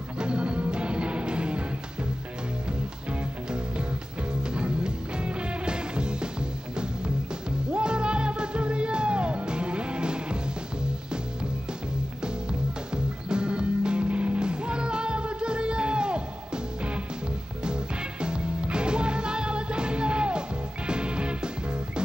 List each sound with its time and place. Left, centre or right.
0.2 s music: right
3.1 s music: right
7.7 s music: right
12.9 s music: right
14.4 s music: right
18.2 s music: right